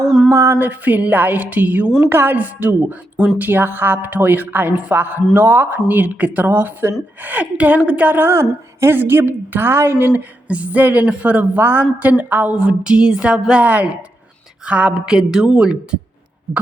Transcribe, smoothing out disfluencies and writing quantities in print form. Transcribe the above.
Mann vielleicht jünger als du und ihr habt euch einfach noch nicht getroffen. Denk daran, es gibt deinen Seelenverwandten auf dieser Welt. Hab Geduld.